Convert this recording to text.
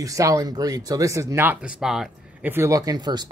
You sell in greed. So this is not the spot if you're looking for.